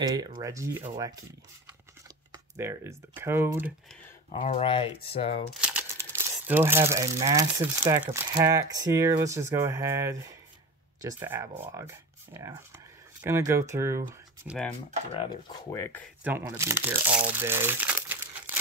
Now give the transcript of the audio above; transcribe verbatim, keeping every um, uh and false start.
A Regieleki. There is the code. All right, so still have a massive stack of packs here. Let's just go ahead, just the Avalugg. Yeah, gonna go through them rather quick. Don't want to be here all day.